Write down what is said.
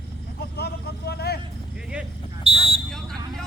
ประกบตัวประกบตัวเลย